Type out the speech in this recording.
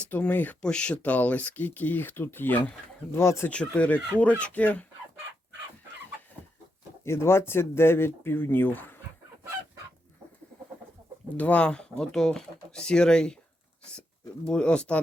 То ми їх посчитали, скільки їх тут є. 24 курочки і 29 півнів. Два ото сірий.